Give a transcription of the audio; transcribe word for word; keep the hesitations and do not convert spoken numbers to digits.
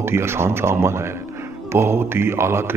ही आसान सा अमल है, बहुत ही आला।